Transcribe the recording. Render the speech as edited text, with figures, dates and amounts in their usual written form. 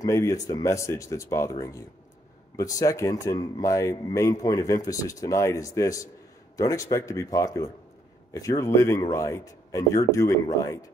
Maybe it's the message that's bothering you. But second, and my main point of emphasis tonight is this: don't expect to be popular. If you're living right and you're doing right,